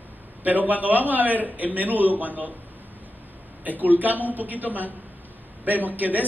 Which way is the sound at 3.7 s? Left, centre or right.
Right.